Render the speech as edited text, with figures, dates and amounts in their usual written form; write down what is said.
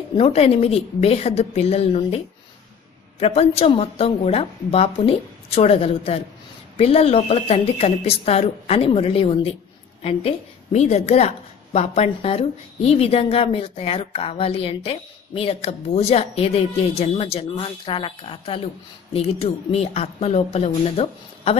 108 బేహద్దు పిల్లల నుండి ప్రపంచం మొత్తం కూడా బాపుని చూడగలుగుతారు. పిల్లల లోపల తండ్రి కనిపిస్తారు అని మురళి ఉంది. అంటే మీ దగ్గర బాపు అంటున్నారు, ఈ విధంగా మీరు తయారు కావాలి అంటే మీ యొక్క బోజ ఏదైతే జన్మ జన్మాంతరాల ఖాతాలు నెగిటివ్ మీ ఆత్మ లోపల ఉన్నదో అవి.